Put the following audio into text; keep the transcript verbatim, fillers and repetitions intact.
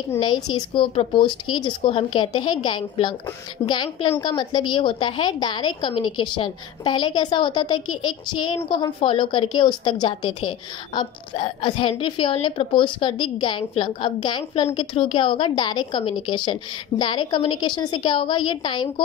नई चीज़ को प्रपोज की जिसको हम कहते हैं गैंग प्लंक। गैंग प्लंक का मतलब ये होता है डायरेक्ट कम्युनिकेशन। पहले कैसा होता था कि एक चेन को हम फॉलो करके उस तक जाते थे। अब हेनरी फेयोल ने प्रपोज कर दी गैंग प्लंक। अब गैंग प्लंक के थ्रू क्या होगा, direct communication. Direct communication से क्या होगा, ये टाइम को।